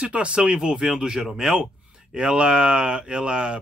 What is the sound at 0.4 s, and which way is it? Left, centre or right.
Speech, right.